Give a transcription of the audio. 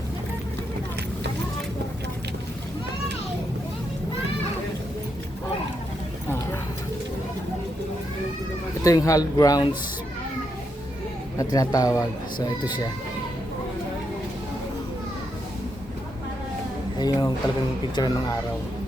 Ito yung hall grounds na tinatawag. So ito siya. Ay yung talagang picture ng araw.